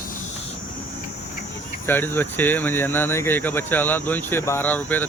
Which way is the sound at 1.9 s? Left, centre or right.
Centre.